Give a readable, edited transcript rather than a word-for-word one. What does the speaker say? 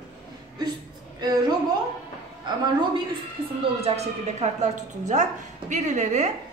Üst Robi üst kısımda olacak şekilde kartlar tutulacak. Birileri.